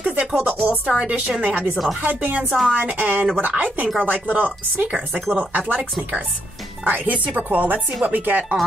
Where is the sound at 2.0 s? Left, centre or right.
Right.